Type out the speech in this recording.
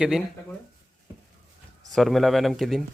দিন, শর্মিলা ম্যাডামকে দিন।